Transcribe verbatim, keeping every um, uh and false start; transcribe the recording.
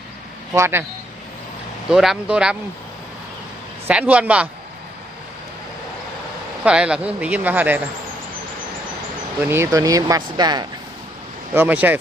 ฟอร์ดนะ ตัวดำตัวดำ แสนทวนป่ะ เท่าไหร่ล่ะคือได้ยินว่าเท่าไหร่นะ ตัวนี้ตัวนี้มาสด้า เออไม่ใช่